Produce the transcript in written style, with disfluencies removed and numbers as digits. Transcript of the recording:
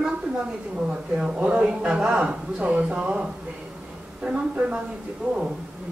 똘망똘망해진 것 같아요. 얼어 있다가 무서워서 네. 똘망똘망해지고.